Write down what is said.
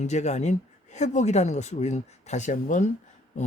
아닌 회복이라는 것을 우리는 다시 한번